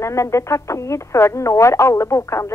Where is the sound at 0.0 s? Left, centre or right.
Left.